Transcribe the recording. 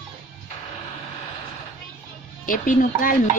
Epi nou pral.